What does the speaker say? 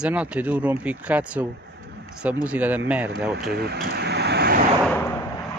Mezzanotte tu rompi il cazzo sta musica de merda, oltretutto.